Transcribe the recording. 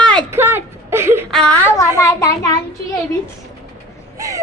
Kalp. Aa, bana.